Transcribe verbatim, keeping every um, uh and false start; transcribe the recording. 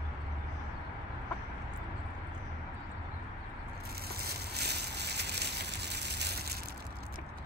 (no speech)